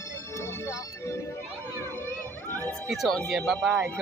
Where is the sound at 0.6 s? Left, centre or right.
Left.